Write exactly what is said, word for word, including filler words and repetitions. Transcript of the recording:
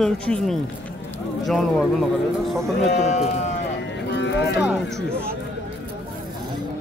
Uch yuz ming jonivor buni qaranglar, sotilmay turibdi ekan. Olti million uch yuz.